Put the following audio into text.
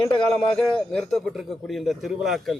நீண்ட காலமாக நிறுத்தப்பட்டிருக்கக்கூடிய இந்த திருவிழாக்கள்.